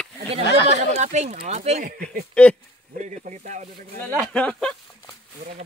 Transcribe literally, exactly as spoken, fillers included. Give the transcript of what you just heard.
Agi na bubog na mag-aping. Oh, aping. Eh. Uy, pangitao na. Lala.